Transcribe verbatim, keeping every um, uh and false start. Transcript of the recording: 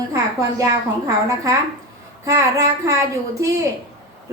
ค่ะความยาวของเขานะคะ ค่ะราคาอยู่ที่